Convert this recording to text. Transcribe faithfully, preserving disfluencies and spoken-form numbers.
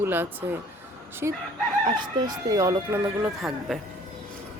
আছে। শীত আসতে আসতে এই অলকনন্দাগুলো থাকবে।